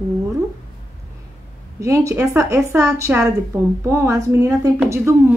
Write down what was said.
Gente, essa tiara de pompom, as meninas têm pedido